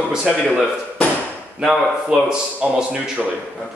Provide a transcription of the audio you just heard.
It was heavy to lift. Now it floats almost neutrally.